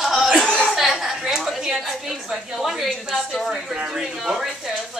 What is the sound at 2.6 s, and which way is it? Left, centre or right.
Speech, centre.